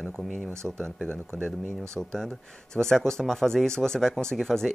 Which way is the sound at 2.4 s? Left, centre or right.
Centre.